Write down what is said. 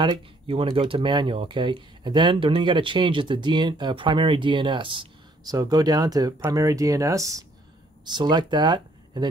You want to go to manual, okay? And then the only thing you got to change is the primary DNS. So go down to primary DNS, select that, and then